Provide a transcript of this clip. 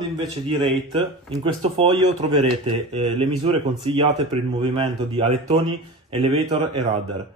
Invece di rate, in questo foglio troverete le misure consigliate per il movimento di alettoni, elevator e rudder.